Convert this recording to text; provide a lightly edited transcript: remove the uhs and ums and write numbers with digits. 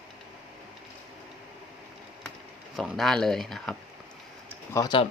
สองด้านเลยนะครับ เขาจะ